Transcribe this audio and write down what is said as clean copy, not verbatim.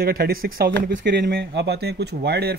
36,000 rupees की range में। आप आते हैं कुछ वायर्ड।